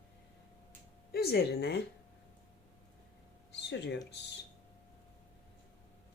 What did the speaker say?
Üzerine sürüyoruz.